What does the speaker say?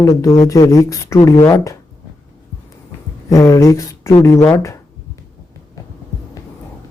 2 হচ্ছে risk to reward, risk to reward.